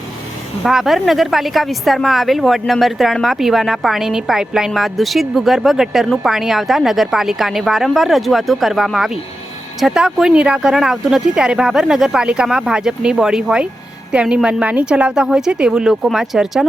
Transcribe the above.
ભાભર નગરપાલિકા વિસ્તારમાં આવેલ વોર્ડ નંબર 3માં પીવાના પાણીની પાઇપલાઇનમાં દૂષિત ભૂગર્ભ ગટરનું પાણી આવતા નગરપાલિકાને વારંવાર રજૂઆતો કરવામાં આવી છતાં કોઈ નિરાકરણ આવતું નથી. ત્યારે ભાભર નગરપાલિકામાં ભાજપની બોડી હોય તેમની મનમાની ચલાવતા હોય છે તેવું લોકોમાં ચર્ચાનો.